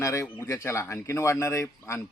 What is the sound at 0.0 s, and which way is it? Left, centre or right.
Speech, left.